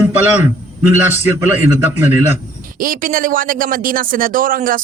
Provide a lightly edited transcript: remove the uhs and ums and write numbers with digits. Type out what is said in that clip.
Pa lang, nung last year pa lang, inadapt na nila. Ipinaliwanag naman din ng senador ang